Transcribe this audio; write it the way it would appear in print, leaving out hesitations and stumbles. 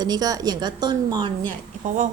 นี้ก็อย่างก็ต้นมอนเนี่ย เพราะว่า